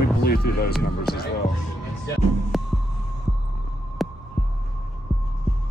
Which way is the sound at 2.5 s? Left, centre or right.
Centre.